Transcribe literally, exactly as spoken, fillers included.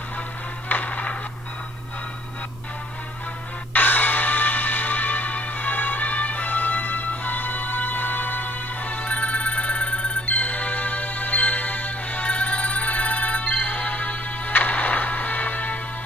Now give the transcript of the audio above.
(no speech)